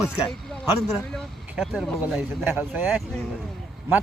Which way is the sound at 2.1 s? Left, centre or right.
Right.